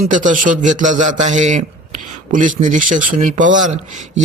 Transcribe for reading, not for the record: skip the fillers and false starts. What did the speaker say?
त्याचा शोध घेतला जात आहे. पोलीस निरीक्षक सुनील पवार.